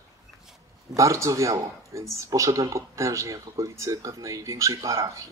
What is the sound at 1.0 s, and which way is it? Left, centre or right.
Speech, right.